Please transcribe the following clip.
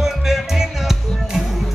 Them in a fool.